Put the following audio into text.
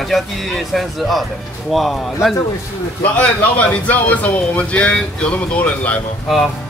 家第32代。哇，那这位是老板，你知道为什么我们今天有那么多人来吗？啊。